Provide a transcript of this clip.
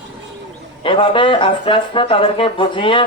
এভাবে আস্তে আস্তে তাদেরকে বুঝিয়ে।